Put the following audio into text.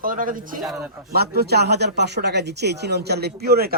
কত টাকা দিচ্ছি? মাত্র 4500 টাকা দিচ্ছি এই চিনন চার্লি পিওরের।